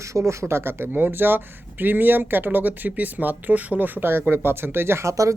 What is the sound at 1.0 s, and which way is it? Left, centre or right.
Speech, right.